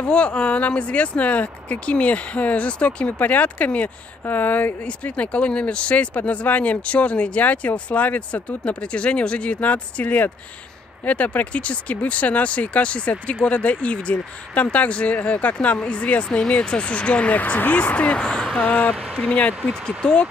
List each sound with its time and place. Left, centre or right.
0.0 s speech: left
4.3 s speech: left
4.8 s speech: left
18.1 s speech: centre
18.7 s speech: left
19.1 s speech: left
20.0 s speech: centre